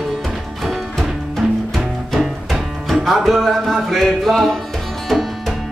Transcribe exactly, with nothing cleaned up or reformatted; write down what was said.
I blow out my flip-flop.